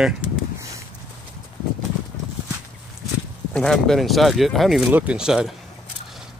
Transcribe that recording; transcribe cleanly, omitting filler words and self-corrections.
And I haven't been inside yet. I haven't even looked inside.